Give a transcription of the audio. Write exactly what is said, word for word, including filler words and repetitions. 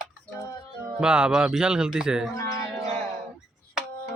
বাহ বাহ, বিশাল খেলতেছে। পনেরো।